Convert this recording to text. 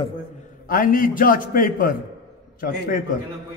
I need judge paper. Judge paper.